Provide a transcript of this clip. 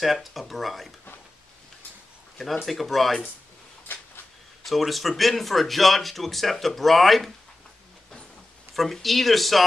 Accept a bribe. Cannot take a bribe. So it is forbidden for a judge to accept a bribe from either side.